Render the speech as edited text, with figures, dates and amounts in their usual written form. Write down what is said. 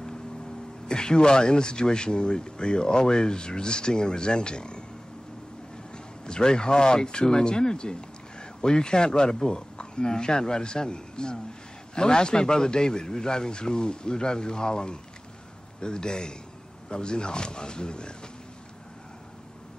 If you are in a situation where you're always resisting and resenting, it's very hard to... It takes too much energy. Well, you can't write a book. No. You can't write a sentence. No. And I asked my brother David, we were driving through Harlem the other day. I was in Harlem, I was living there.